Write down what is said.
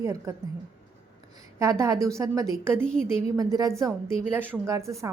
हरकत नाही. ह्या 10 दिवसांमध्ये कधीही देवी मंदिरात जाऊन देवीला शृंगारचं सामान.